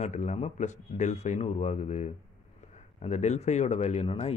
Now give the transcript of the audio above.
இல்லாமல் ப்ளஸ் டெல்ஃபைன்னு உருவாகுது. அந்த டெல்ஃபையோட வேல்யூ என்னென்னா